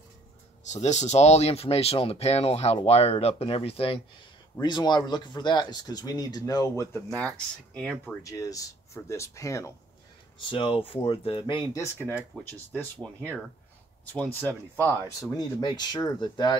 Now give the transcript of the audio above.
So this is all the information on the panel, how to wire it up and everything. Reason why we're looking for that is because we need to know what the max amperage is for this panel. So for the main disconnect, which is this one here, it's 175. So we need to make sure that that